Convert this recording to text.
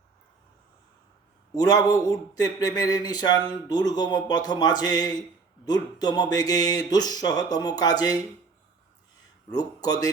উড়াব ঊর্ধ্বে প্রেমের নিশান দুর্গম পথ মাঝে, দুর্দম বেগে দুঃসহতম কাজে। রুক্ষ।